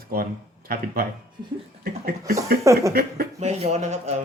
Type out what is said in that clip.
ก่อนชาร์จผิดไป ไม่ให้ย้อนนะครับ